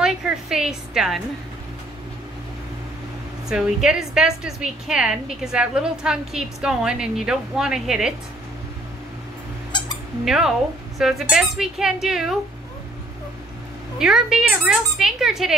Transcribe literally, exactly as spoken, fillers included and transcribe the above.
Like her face done. So we get as best as we can because that little tongue keeps going and you don't want to hit it. No. So it's the best we can do. You're being a real stinker today.